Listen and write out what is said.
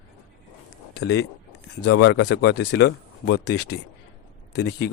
তাহলে জবার কাছে কয়টি ছিল? 32টি। তিনি কি?